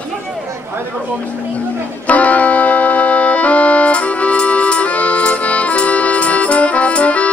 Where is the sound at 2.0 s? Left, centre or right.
Left.